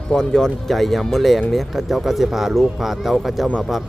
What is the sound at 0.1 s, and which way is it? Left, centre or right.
Speech, centre.